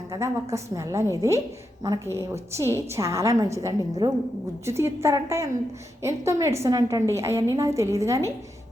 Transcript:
కదా, ఒక్క స్మెల్ అనేది మనకి వచ్చి చాలా మంచిదండి. ఇందులో గుజ్జు తీస్తారంట, ఎంతో మెడిసిన్ అంటండి. అవన్నీ నాకు తెలియదు కానీ.